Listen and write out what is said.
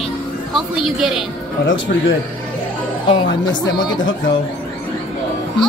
Hopefully you get it. Oh, that looks pretty good. Oh, I missed it. I'm gonna get the hook though.